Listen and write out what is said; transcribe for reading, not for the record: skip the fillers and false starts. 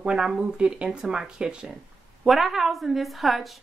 when I moved it into my kitchen. What I housed in this hutch